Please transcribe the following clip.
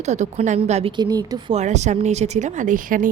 ততক্ষণ আমি বাবিকে নিয়ে একটু ফোয়ারার সামনে এসেছিলাম, আর এখানে।